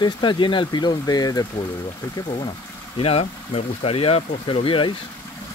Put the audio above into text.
Esta llena el pilón del pueblo, digo, así que pues bueno. Y nada, me gustaría pues que lo vierais.